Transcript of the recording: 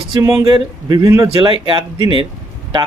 পশ্চিমবঙ্গের বিভিন্ন জেলায় একদিনের টাকা।